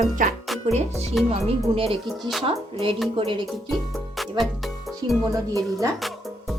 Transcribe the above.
চারটি করে শিম আমি গুনে রেখেছি, সব রেডি করে রেখেছি। এবার শিমগুলো দিয়ে দিলাম।